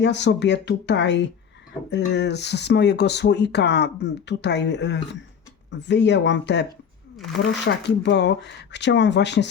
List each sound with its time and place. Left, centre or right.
0.0 s speech: left